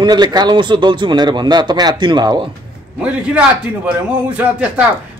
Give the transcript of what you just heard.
उनीहरूले कालो मुसो दल्छु भनेर भन्दा तपाईँ आत्तिनु भएको हो? मैले किन आत्तिनु पर्यो? म उसँग त्यस्ता।